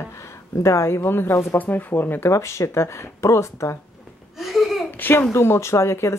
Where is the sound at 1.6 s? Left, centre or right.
Left.